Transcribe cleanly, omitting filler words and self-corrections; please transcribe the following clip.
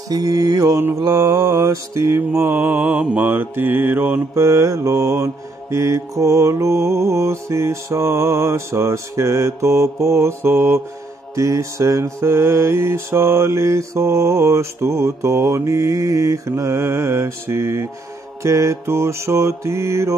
Θείον βλάστημα μαρτύρων πέλων, ηκολούθησας ασχέτω πόθο, της εν θεής αληθώς του τον ίχνεση και του σωτήρος.